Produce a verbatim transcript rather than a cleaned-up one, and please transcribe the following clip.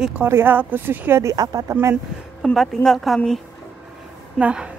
Korea, khususnya di apartemen tempat tinggal kami. Nah,